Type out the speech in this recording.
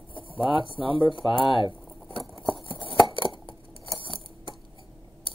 Box number 5.